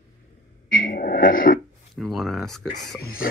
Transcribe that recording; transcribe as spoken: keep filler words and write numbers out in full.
You wanna ask it something?